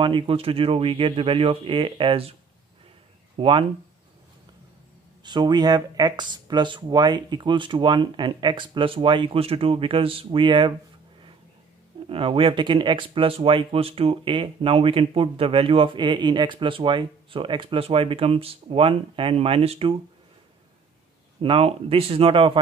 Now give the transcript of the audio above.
1 equals to 0, we get the value of a as 1. So we have x plus y equals to 1 and x plus y equals to 2, because we have taken x plus y equals to a. Now we can put the value of a in x plus y. So x plus y becomes 1 and minus 2. Now this is not our